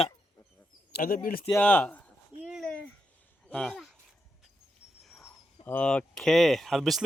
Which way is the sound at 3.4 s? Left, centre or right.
Centre.